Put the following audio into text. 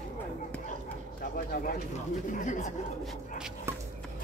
शाबाश शाबाश।